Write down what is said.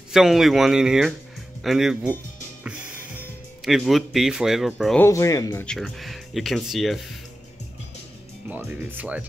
It's the only one in here, and it would be forever probably, I'm not sure. You can see I've modded it slightly.